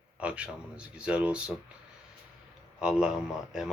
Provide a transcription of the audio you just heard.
Akşamınız güzel olsun. Allah'ıma emanet.